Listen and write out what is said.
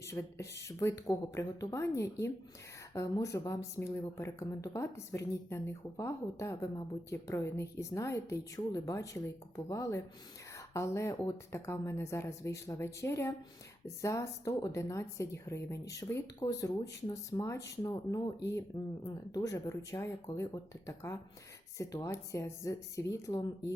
Швидкого приготування, і можу вам сміливо порекомендувати, зверніть на них увагу, та ви, мабуть, про них і знаєте, і чули, бачили, і купували. Але от така в мене зараз вийшла вечеря за 111 гривень. Швидко, зручно, смачно, ну і дуже виручає, коли от така ситуація з світлом і